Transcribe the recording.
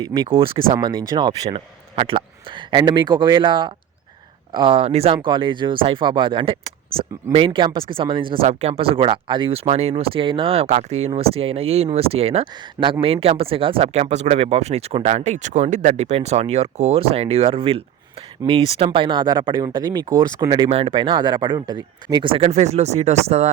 మీ కోర్స్కి సంబంధించిన ఆప్షన్ అట్లా. అండ్ మీకు ఒకవేళ నిజాం కాలేజ్, సైఫాబాద్ అంటే మెయిన్ క్యాంపస్కి సంబంధించిన సబ్ క్యాంపస్ కూడా, అది ఉస్మానియా యూనివర్సిటీ అయినా, కాకతీయ యూనివర్సిటీ అయినా, ఏ యూనివర్సిటీ అయినా, నాకు మెయిన్ క్యాంపసే కాదు సబ్ క్యాంపస్ కూడా వెబ్ ఆప్షన్ ఇచ్చుకుంటా అంటే ఇచ్చుకోండి. That depends on your course and your will. మీ ఇష్టం పైన ఆధారపడి ఉంటుంది, మీ కోర్స్కున్న డిమాండ్ పైన ఆధారపడి ఉంటుంది. మీకు సెకండ్ ఫేజ్లో సీట్ వస్తుందా?